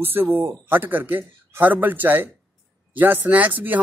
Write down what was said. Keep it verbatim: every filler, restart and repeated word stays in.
उससे वो हट करके हर्बल चाय या स्नैक्स भी हम।